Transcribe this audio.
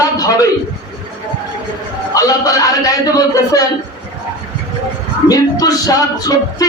হবেই। আল্লাহ তাআলা আরেক আয়াতে বলতেছেন, মৃত্যুর স্বাদ সত্যি।